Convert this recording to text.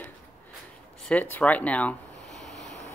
Sits right now.